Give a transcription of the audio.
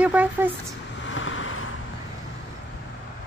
Your breakfast.